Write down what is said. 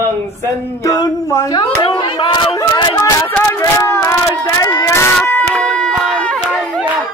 Mừng sinh nhật. Chúc mừng sinh nhật. Chúc mừng sinh nhật. Chúc mừng sinh nhật.